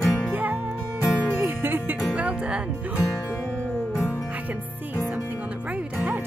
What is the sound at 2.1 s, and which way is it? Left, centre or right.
Music, centre.